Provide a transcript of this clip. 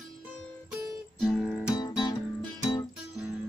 (no speech)